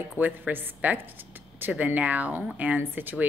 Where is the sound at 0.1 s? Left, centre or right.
Right.